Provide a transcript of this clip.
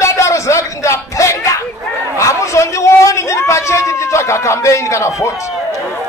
Ndadaro ziva Kuti ndapenga. Hamuzondioni ndiri pachechi ndichitsvaga campaign kana vhoti.